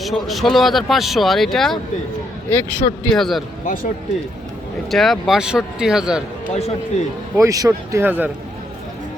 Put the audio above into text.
16,500। আর এটা 61,000। 62। এটা 62,000। 65। 65,000।